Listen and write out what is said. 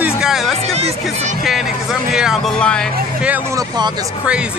These guys, let's give these kids some candy because I'm here on the line here at Luna Park. It's crazy.